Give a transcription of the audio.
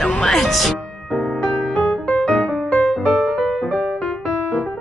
So much.